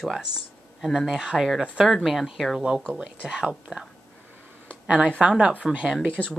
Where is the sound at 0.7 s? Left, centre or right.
Centre.